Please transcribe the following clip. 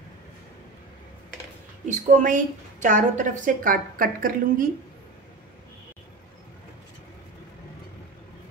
इसको मैं चारों तरफ से कट कर लूँगी।